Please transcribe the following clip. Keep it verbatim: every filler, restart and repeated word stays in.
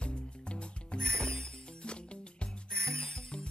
(no speech)